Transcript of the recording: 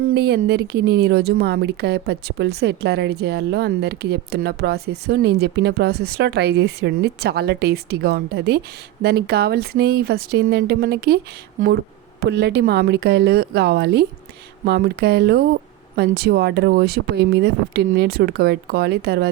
అండి అందరికీ నేను ఈరోజు మామిడికాయ పచ్చి పులుసు ఎట్లా రెడీ చేయాలో అందరికీ చెప్తున్న ప్రాసెస్. నేను చెప్పిన ప్రాసెస్లో ట్రై చేసి చూడండి, చాలా టేస్టీగా ఉంటుంది. దానికి కావాల్సినవి ఫస్ట్ ఏంటంటే మనకి 3 పుల్లటి మామిడికాయలు కావాలి. మామిడికాయలు మంచి వాటర్ పోసి పొయ్యి మీద 15 మినిట్స్ ఉడకబెట్టుకోవాలి. తర్వాత.